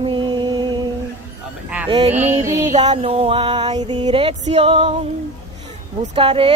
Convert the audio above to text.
Mí. Amén. En mi vida no hay dirección. Buscaré.